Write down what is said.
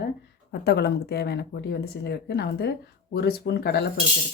வத்த குழம்புக்கு தேவையான பொடி வந்து செஞ்சுருக்கு. நான் வந்து 1 ஸ்பூன் கடலைப்பருப்பு எடுத்து.